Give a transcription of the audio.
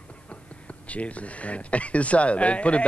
Jesus Christ. So they put it